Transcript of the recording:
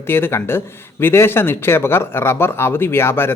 കണ്ട് വിദേശ നിക്ഷേപകർ റബ്ബർ അവധി വ്യാപാര.